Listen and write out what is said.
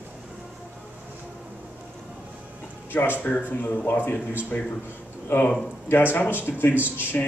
Josh Parrott from the Lafayette newspaper. Guys, how much did things change?